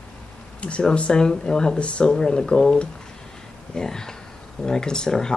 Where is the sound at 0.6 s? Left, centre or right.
Left.